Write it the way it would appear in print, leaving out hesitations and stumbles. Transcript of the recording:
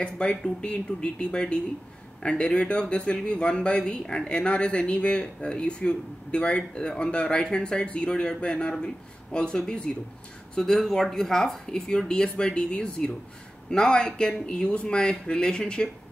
F by 2t into dt by dv, and derivative of this will be 1 by v, and nr is anyway, if you divide on the right hand side, 0 divided by nr will also be 0. So this is what you have if your ds by dv is 0. Now I can use my relationship.